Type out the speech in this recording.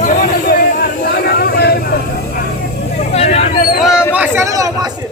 माशाला जाऊ, मासे.